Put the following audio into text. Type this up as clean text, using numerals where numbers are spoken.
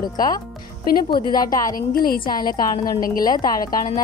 കൊടുക്കുക. പിന്നെ പുതിയതായിട്ട് ആരെങ്കിലും ഈ ചാനൽ കാണുന്നുണ്ടെങ്കിൽ താഴെ കാണുന്ന